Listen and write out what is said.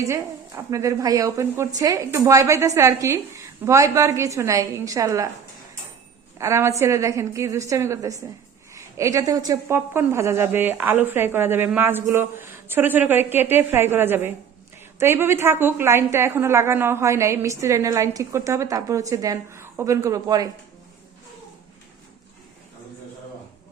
এই যে আপনাদের ভাইয়া ওপেন করছে, একটু ভয় পাইতেছে আর কি, ভয় পাওয়ার কিছু নাই ইনশাল্লাহ। আর আমার ছেলে দেখেন কি দুষ্টামি করতেছে। এইটাতে হচ্ছে পপকর্ন ভাজা যাবে, আলু ফ্রাই করা যাবে, মাছগুলো ছোট ছোট করে কেটে ফ্রাই করা যাবে। তো এইভাবেই থাকুক, লাইনটা এখনো লাগানো হয় নাই, মিস্ত্রি লাইনে লাইন ঠিক করতে হবে, তারপর হচ্ছে দেন ওপেন করবো পরে।